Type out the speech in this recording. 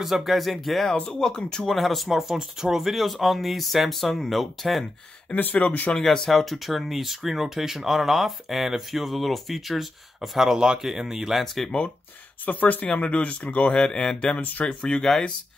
What is up, guys and gals? Welcome to one of How to Smartphones tutorial videos on the Samsung Note 10. In this video, I'll be showing you guys how to turn the screen rotation on and off and a few of the little features of how to lock it in the landscape mode. So the first thing I'm going to do is just going to go ahead and demonstrate for you guys.